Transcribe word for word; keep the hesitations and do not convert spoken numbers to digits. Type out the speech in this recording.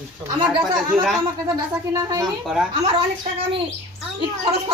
আমার বেচা আমার আমার কাছে বেচা কিনা হয়নি। আমার অনেক টাকা আমি ই খরচ।